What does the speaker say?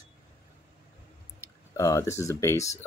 This is a base.